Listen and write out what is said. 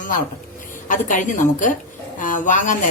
നന്നാവട്ടെ. അത് കഴിഞ്ഞ് നമുക്ക് വാങ്ങാൻ.